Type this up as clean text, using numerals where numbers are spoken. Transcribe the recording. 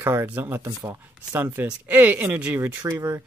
Cards, don't let them fall. Stunfisk, a Energy Retriever.